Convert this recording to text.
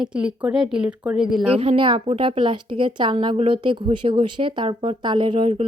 Click করে delete করে দিলাম। এখানে আপুটা প্লাস্টিকের চালনাগুলোতে ঘষে ঘষে তারপর তালের রসগুলো।